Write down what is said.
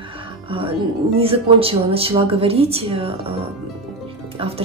Не закончила, начала говорить. Автор.